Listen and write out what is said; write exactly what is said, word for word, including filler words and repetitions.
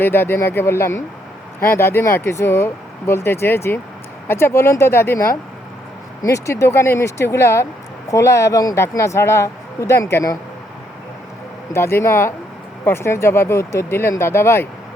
দাদিমাকে বললাম, হ্যাঁ দাদিমা, কিছু বলতে চেয়েছি। আচ্ছা বলুন তো দাদিমা, মিষ্টির দোকানে মিষ্টিগুলা খোলা এবং ঢাকনা ছাড়া উদাম কেন? দাদিমা প্রশ্নের জবাবে উত্তর দিলেন, দাদাভাই।